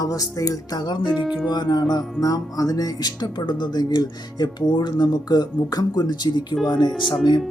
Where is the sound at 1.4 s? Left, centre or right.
Left.